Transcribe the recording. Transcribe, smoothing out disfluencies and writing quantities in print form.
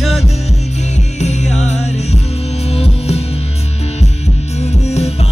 दिल की आरज़ू। तुम।